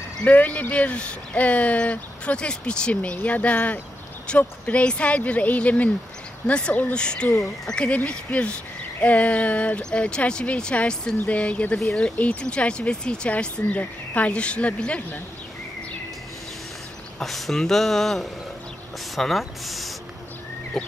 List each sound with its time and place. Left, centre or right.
0.2 s speech: left
11.8 s speech: centre
17.2 s speech: centre